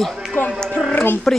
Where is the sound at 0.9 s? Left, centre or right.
Left.